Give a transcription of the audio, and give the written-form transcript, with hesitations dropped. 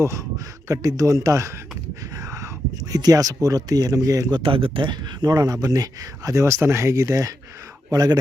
ಕಟ್ಟಿದ್ದು ಅಂತ ಇತಿಹಾಸ ಪೂರ್ತಿ ನಮಗೆ ಗೊತ್ತಾಗುತ್ತೆ. ನೋಡೋಣ ಬನ್ನಿ, ಆ ದೇವಸ್ಥಾನ ಹೇಗಿದೆ ಒಳಗಡೆ.